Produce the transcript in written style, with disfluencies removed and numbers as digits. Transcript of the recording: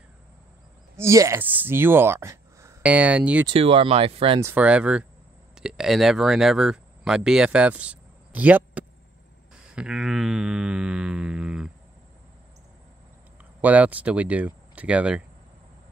Yes, you are. And you two are my friends forever and ever and ever. My BFFs. Yep. What else do we do together?